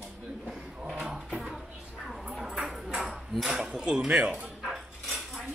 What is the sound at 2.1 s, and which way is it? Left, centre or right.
Ping, centre.